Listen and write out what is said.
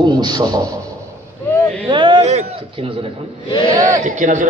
সহ। ঠিক কিনা জোরে? ঠিক কিনা জোরে?